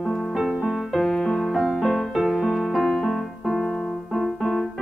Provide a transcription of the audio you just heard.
(no speech)